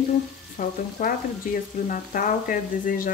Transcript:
Faltam 4 dias para o Natal. Quero desejar